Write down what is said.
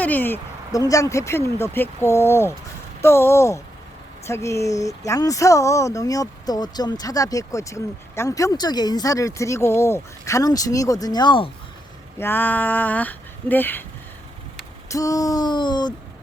농장 대표님도 뵙고 또 저기 양서 농협도 좀 찾아뵙고 지금 양평 쪽에 인사를 드리고 가는 중이거든요. 야, 근데 두